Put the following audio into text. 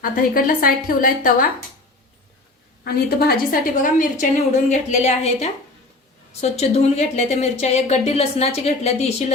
आता इकडला साईड ठेवलाय तवा आणि इथं भाजीसाठी बघा मिरच्या निवडून घेतलेल्या आहेत, त्या स्वच्छ धुवून घेतल्या त्या मिरच्या. एक गड्डी लसणाची घेतल्या, देशी.